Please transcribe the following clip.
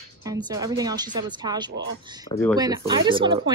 And so everything else she said was casual. I do like this little get up.